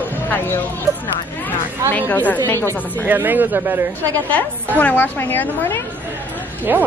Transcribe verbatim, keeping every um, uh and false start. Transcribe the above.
Caillou. It's not. It's not. Mangoes are, mangoes are the first. Yeah, mangoes are better. Should I get this? When I wash my hair in the morning? Yeah.